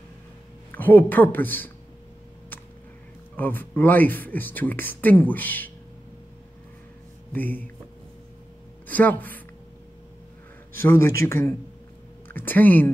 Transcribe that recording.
The whole purpose of life is to extinguish the self so that you can attain.